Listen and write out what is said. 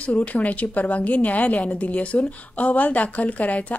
सुरू ठेवण्याची परवानगी न्यायालयानं दिली असून अहवाल दाखल करायचा.